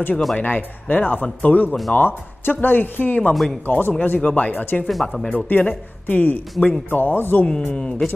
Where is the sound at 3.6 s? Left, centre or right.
Left.